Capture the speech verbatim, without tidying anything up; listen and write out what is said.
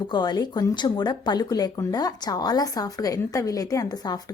రుబ్బుకోవాలి. కొంచెం కూడా పలుకు లేకుండా చాలా సాఫ్ట్గా, ఎంత వీలైతే అంత సాఫ్ట్గా.